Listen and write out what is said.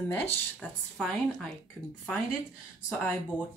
Mesh, that's fine, I couldn't find it, so I bought